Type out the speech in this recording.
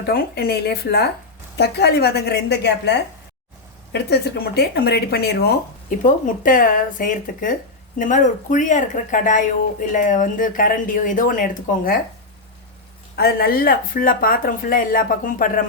எண்ணெயிலே ஃபுல்லாக தக்காளி வதங்குற இந்த கேப்பில் எடுத்து வச்சுருக்க முட்டையை நம்ம ரெடி பண்ணிடுவோம். இப்போது முட்டை செய்கிறதுக்கு இந்த மாதிரி ஒரு குழியாக இருக்கிற கடாயோ இல்லை வந்து கரண்டியோ ஏதோ ஒன்று எடுத்துக்கோங்க. அது நல்லா ஃபுல்லாக பாத்திரம் ஃபுல்லாக எல்லா பக்கமும் படுற.